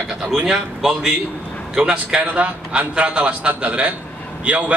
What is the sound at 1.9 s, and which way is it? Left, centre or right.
A man's voice, right.